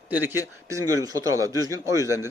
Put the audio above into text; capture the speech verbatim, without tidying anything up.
Dedi ki bizim gördüğümüz fotoğraflar düzgün. O yüzden dedi.